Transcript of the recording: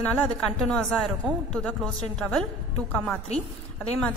அதனால அது கண்டினியூஸாக இருக்கும் to the closed interval 2, 3. அதே மாதிரி.